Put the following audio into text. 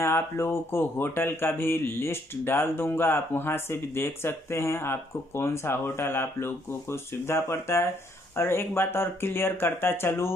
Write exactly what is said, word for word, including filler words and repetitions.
आप लोगों को होटल का भी लिस्ट डाल दूंगा, आप वहां से भी देख सकते हैं आपको कौन सा होटल आप लोगों को सुविधा पड़ता है। और एक बात और क्लियर करता चलूँ।